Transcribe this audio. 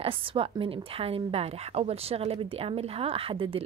أسوأ من امتحان امبارح. أول شغلة بدي أعملها أحدد.